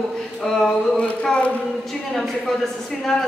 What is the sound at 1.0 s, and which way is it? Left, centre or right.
Speech, left.